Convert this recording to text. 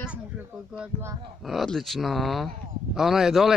Sem preko godla. Odlično. A ona je dole.